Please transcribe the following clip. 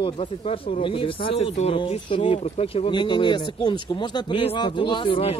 21 року, Мені все одно, 19:40, місто Львів, проспект Червоної Ні, Калини. секундочку, можна Міст над вулицею перервати вас?